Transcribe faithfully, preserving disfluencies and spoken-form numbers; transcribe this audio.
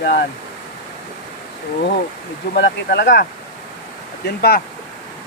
Yan. So, medyo malaki talaga. At yun pa.